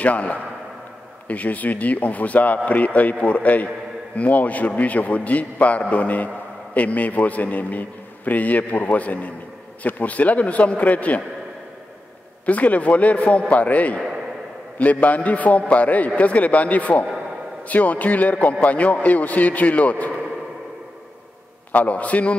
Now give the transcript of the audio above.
Gens-là. Et Jésus dit, on vous a appris œil pour œil. Moi aujourd'hui, je vous dis, pardonnez, aimez vos ennemis, priez pour vos ennemis. C'est pour cela que nous sommes chrétiens. Puisque les voleurs font pareil, les bandits font pareil. Qu'est-ce que les bandits font? Si on tue leurs compagnons, eux aussi ils tuent l'autre. Alors, si nous